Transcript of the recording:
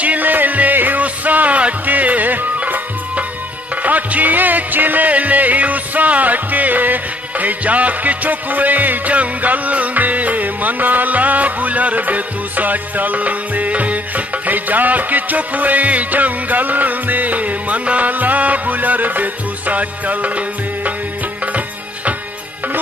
Chilele usate, achie chilele usate, थे जाके चोकवे जंगल ने मनाला बुलर बेतु साटल ने, थे जाके चोकवे जंगल ने मनाला बुलर बेतु साटल ने।